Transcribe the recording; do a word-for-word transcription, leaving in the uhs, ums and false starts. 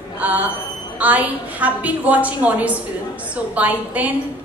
Uh, I have been watching Oni's film, so by then.